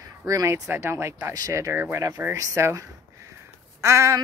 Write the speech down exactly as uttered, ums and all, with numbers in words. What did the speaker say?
roommates that don't like that shit or whatever. So, um...